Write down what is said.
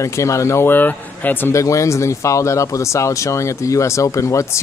Came out of nowhere, had some big wins, and then you followed that up with a solid showing at the U.S. Open. What's